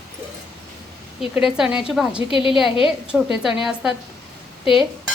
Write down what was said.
इकडे चण्याची भाजी केलेली आहे, छोटे चणे असतात ते.